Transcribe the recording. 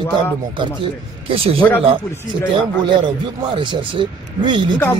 De mon quartier, que ce jeune-là, c'était un voleur vivement recherché. Lui, il utilise.